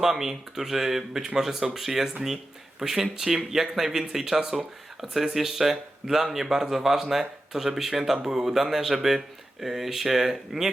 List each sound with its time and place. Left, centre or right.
0.0 s speech: centre